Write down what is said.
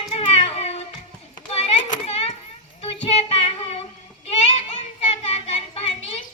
वाऊत परंत तुझे बाहू, घे उंच गगन भनी.